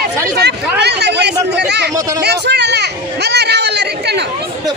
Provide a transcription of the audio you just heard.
కనీసం కాలు కింద పడి మరి తొక్కించుకొని పోతున్నారు. మేము చూడాలా, మళ్ళా రావాలా రిటర్న్.